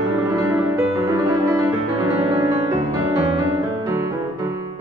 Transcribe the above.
(no speech)